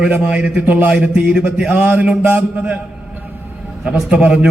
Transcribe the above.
1926 ഉണ്ടാകുന്നത്. സമസ്ത പറഞ്ഞു.